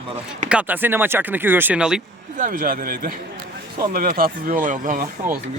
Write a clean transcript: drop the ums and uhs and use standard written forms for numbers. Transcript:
Kaptan, senin de maç hakkındaki görüşlerini alayım. Güzel mücadeleydi. Sonunda biraz tatsız bir olay oldu ama olsun.